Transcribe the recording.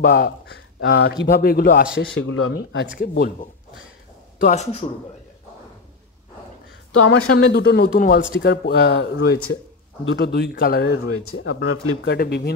বা কিভাবে এগুলো আসে সেগুলো আমি আজকে বলবো। তো আসুন শুরু করা যাক। তো আমার সামনে দুটো নতুন ওয়াল স্টিকার রয়েছে, দুটো দুই কালারের রয়েছে। আপনারা ফ্লিপকার্টে বিভিন্ন